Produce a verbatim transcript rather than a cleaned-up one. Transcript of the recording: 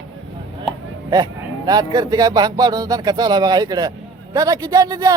ए, नाद करते काय, भांग पाडून दणका चालू आहे बघा इकडे. दादा, किती आणली?